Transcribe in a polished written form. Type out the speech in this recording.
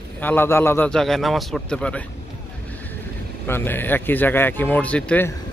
আলাদা আলাদা জায়গায় নামাজ পড়তে পারে, মানে একই জায়গায় একই মসজিদে।